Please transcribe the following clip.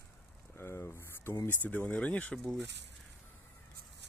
В тому місці, де вони раніше були.